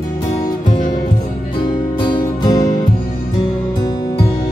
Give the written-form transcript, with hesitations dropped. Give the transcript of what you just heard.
냄새 너무 좋은데요?